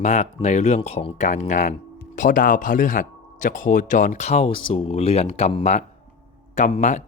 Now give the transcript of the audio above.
มากในเรื่องของการงาน เพราะดาวพฤหัสจะโคจรเข้าสู่เรือนกัมมะ กัมมะ